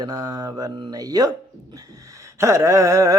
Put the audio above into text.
జనావన్నయ్యో హర.